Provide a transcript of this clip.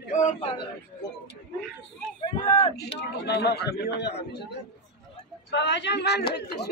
Babajan, man.